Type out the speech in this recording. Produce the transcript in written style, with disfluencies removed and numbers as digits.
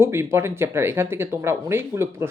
খুব important chapter. এখান থেকে তোমরা অনেকগুলো প্রশ্ন।